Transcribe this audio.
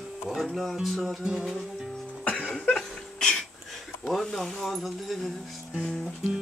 One not subtle, one not on the list.